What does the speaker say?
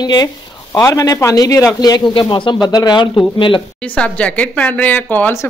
और मैंने पानी भी रख लिया क्योंकि मौसम बदल रहा है और धूप में लगती। सब जैकेट पहन रहे हैं, कॉल से।